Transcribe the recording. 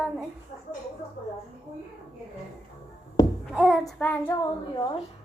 Evet, bence oluyor.